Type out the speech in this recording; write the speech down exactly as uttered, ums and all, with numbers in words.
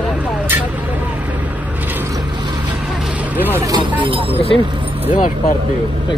Kde máš partiu? Prosím? Kde máš partiu?